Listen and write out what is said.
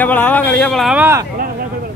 बढ़ावा, गड़िया बढ़ावा।